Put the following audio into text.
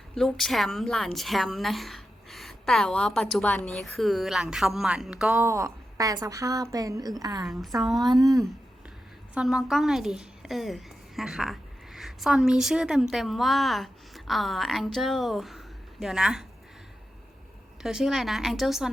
ลูกแชมป์หลานแชมป์นะ แต่ว่าปัจจุบันนี้คือหลังทำหมันก็แปลสภาพเป็นอึ่งอ่างซอน ซอนมองกล้องหน่อยดิ เออ นะคะ ซอนมีชื่อเต็มๆว่าAngel เดี๋ยวนะ เธอชื่ออะไรนะ Angel.